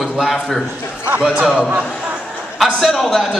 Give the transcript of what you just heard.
With laughter. But I said all that to